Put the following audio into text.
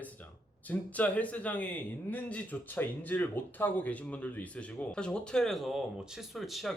헬스장. 진짜 헬스장이 있는지조차 인지를 못하고 계신 분들도 있으시고, 사실 호텔에서 뭐 칫솔, 치약.